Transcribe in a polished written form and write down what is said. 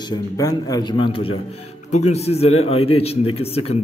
Ben Ercüment Hoca. Bugün sizlere aile içindeki sıkıntı.